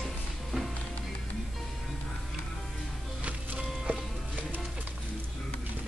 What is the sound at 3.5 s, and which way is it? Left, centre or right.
Music, centre.